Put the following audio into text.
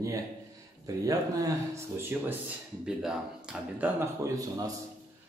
Неприятная случилась беда. А беда находится у нас.